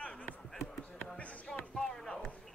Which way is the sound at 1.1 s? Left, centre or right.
Left.